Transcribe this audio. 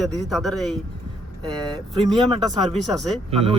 দিছি। তাদের এই প্রিমিয়াম একটা সার্ভিস আছে। আমি।